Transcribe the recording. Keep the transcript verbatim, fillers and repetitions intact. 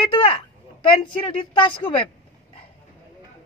Itu gak pensil di tasku, Beb.